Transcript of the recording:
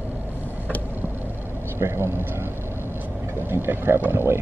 Spray it one more time, because I think that crap went away.